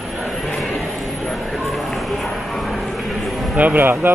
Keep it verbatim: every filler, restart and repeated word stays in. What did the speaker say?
Dobra,